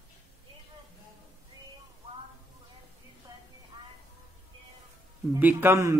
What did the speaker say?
Become.